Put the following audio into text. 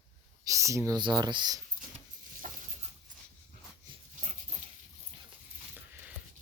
Сіно зараз.